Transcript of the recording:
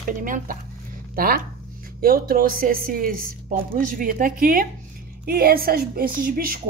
Experimentar, tá? Eu trouxe esses pão Plus Vita aqui e esses biscoitos.